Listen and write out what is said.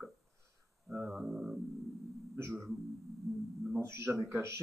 Je ne m'en suis jamais caché.